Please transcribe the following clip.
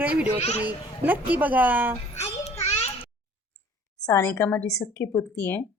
Video तुम्ही नक्की बघा. सानिका माझी सख्खी पुतणी आहे.